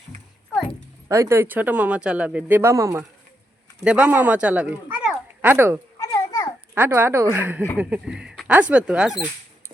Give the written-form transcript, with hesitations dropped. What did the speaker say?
ওই তো ওই ছোট মামা চালাবে, দেবা মামা, দেবা মামা চালাবে। আটো আটো আটো, আসবে তো, আসবে।